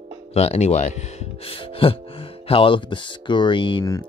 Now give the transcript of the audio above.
But anyway, how I look at the screen.